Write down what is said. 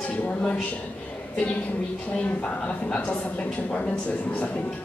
Or emotion, that you can reclaim that. And I think that does have a link to environmentalism, because I think